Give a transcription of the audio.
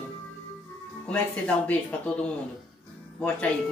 Como é que você dá um beijo pra todo mundo? Mostra aí.